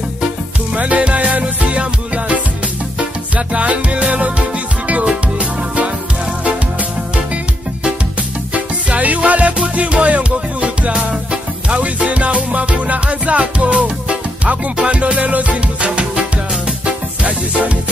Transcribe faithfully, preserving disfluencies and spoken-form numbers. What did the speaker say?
Kumanena yanu si ambulansi, zatani lelo kuti zikope azanga. Saiwale kuti moyo ngovuta, nthawi zina umafuna anzako akumpando, lelo zinthu zavuta. Zachisoni.